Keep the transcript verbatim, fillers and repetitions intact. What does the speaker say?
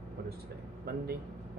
What is today? Monday.